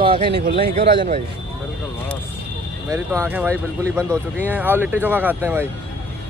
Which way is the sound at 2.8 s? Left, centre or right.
Centre.